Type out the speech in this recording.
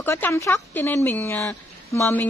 Có chăm sóc cho nên mình.